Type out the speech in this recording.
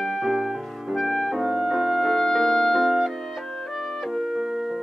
(no speech)